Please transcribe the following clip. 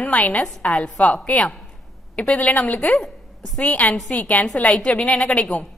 Minus alpha. ஓகேயா? இப்போ இதுல நம்மளுக்கு C and C cancel ஆயிட்டு அப்படின்னா என்ன கிடைக்கும்?